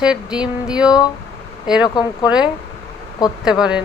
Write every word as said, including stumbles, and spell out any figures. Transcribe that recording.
ডিম দিয়েও এরকম করে করতে পারেন।